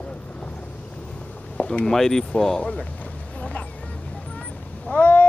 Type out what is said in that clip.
The mighty fall.